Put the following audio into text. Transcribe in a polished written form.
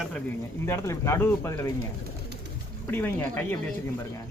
இடத்துல எப்படி வைங்க, இந்த இடத்துல இப்படி நடுவு பகுதியில் வைங்க, இப்படி வைங்க. கையை எப்படி வச்சிருக்கீங்க பாருங்க.